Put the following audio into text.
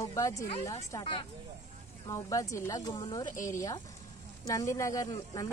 మహబూబాబాద్ జిల్లా మహబూబాబాద్ జిల్లా గుమ్మనూరు ఏరియా నందినగర్.